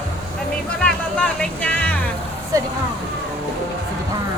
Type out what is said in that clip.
มันมีโคราชร้อนๆเลยจ้า สวัสดีค่ะ สวัสดีค่ะ